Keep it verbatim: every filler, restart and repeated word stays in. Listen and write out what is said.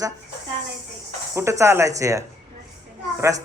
चालायचंय. कुठं चालायचं या? रस्त्याने. रस्त्या.